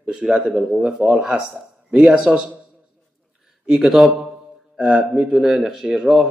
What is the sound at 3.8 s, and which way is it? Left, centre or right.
A man's voice, centre.